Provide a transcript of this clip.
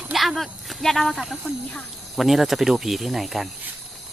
ยานอวกาศต้องคนนี้ค่ะ วันนี้เราจะไปดูผีที่ไหนกัน?